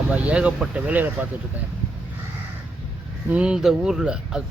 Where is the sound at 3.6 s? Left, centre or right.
Centre.